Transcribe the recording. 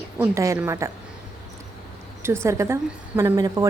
ఉంటాయన్నమాట. చూసారు కదా, మనం మినప.